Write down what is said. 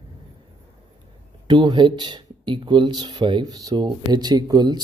2h equals 5, so h equals